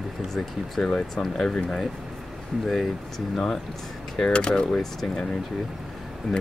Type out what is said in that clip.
Because they keep their lights on every night. They do not care about wasting energy, and they're